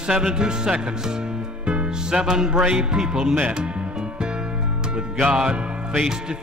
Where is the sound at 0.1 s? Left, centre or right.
Right.